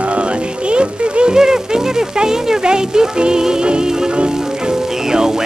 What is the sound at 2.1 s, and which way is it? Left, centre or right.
A man's voice, right.